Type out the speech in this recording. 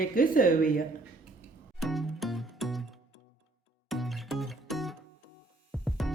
Serve ചെയ്യാം.